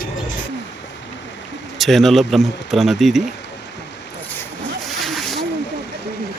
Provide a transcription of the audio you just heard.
చైనాలో బ్రహ్మపుత్ర నది ఇది.